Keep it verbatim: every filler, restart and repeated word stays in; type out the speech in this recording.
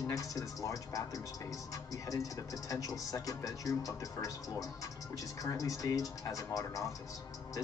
Next to this large bathroom space, we head into the potential second bedroom of the first floor, which is currently staged as a modern office. This